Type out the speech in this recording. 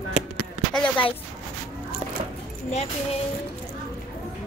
Hello guys. Nappy head.